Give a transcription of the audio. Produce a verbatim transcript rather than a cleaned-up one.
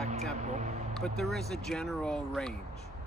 Tempo, but there is a general range.